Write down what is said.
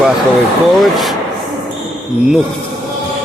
Фаховий коледж НУХТ.